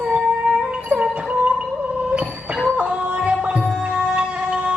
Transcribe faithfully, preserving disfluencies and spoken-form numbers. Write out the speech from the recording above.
จะทุกข์ ทรมาน